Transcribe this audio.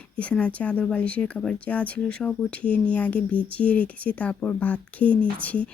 বিছানার চাদর, বালিশের কাপড় যা ছিল সব উঠিয়ে নিয়ে আগে ভিজিয়ে রেখেছি, তারপর ভাত খেয়ে নিয়েছি।